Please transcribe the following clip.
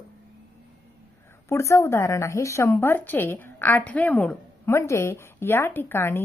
पुढचं उदाहरण आहे 100चे आठवे मूळ, म्हणजे या ठिकाणी.